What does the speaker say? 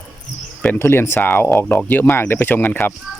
เป็นทุเรียนสาวออกดอกเยอะมากเดี๋ยวไปชมกันครับ